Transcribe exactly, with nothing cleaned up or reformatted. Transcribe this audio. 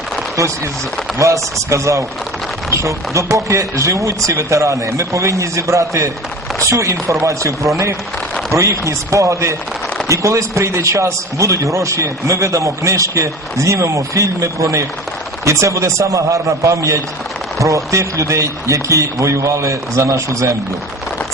Хтось із вас сказав, що допоки живуть ці ветерани, ми повинні зібрати всю інформацію про них, про їхні спогади. І колись прийде час, будуть гроші, ми видамо книжки, знімемо фільми про них. І це буде сама гарна пам'ять про тих людей, які воювали за нашу землю.